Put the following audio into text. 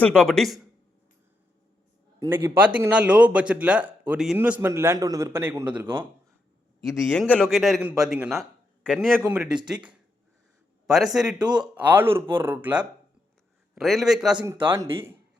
Properties. இன்றைக்கி பார்த்தீங்கன்னா low பட்ஜெட்டில் ஒரு இன்வெஸ்ட்மெண்ட் லேண்ட் ஒன்று விற்பனை கொண்டு வந்திருக்கோம். இது எங்கே லொக்கேட் ஆயிருக்குன்னு பார்த்தீங்கன்னா கன்னியாகுமரி டிஸ்ட்ரிக்ட் பரசேரி டு ஆலூர் போகிற ரூட்டில் ரயில்வே கிராசிங் தாண்டி.